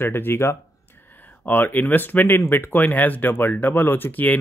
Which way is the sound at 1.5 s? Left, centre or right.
Left.